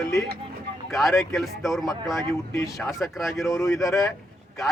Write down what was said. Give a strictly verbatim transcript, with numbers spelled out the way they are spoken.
ಗಾರೆ ಕೆಲಸದವ್ರ ಮಕ್ಕಳಾಗಿ ಹುಟ್ಟಿ ಶಾಸಕರಾಗಿರೋರು ಇದ್ದಾರೆ.